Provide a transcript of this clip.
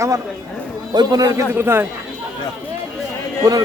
আমার ওই 15 কেজি কোথায়? 15।